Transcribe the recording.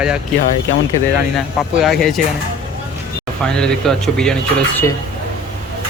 যাক কি হয়, কেমন খেতে জানি না। পাপ্পু আগে খেয়েছে এখানে। ফাইনালি দেখতে পাচ্ছ বিরিয়ানি চলে এসছে।